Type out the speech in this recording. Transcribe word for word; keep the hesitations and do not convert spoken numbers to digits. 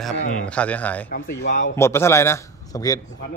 นะครับอืมค่าเสียหาย ทำสี่วาล์ว หมดไปเท่าไหร่นะสมคิด พัน